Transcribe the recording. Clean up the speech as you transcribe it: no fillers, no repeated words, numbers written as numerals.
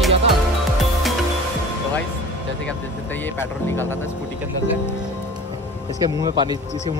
तो गाइस जैसे कि आप देख सकते हैं ये पेट्रोल निकाल रहा था स्कूटी के अंदर से, इसके मुंह में पानी, इसके मुंह।